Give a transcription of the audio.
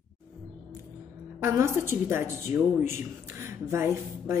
A nossa atividade de hoje vai